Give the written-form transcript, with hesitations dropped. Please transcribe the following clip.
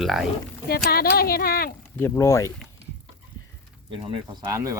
หลาย เสียตาเด้อเฮ็ดทาง เรียบร้อย เป็นหอมเม็ดข้าวสารเลยวะ